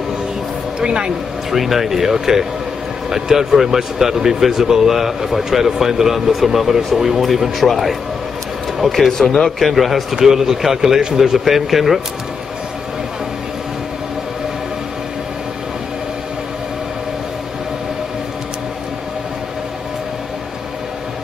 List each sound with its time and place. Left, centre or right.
0.7 s speech: right
1.5 s a man's voice: centre
8.9 s a man's voice: centre
10.1 s speech: centre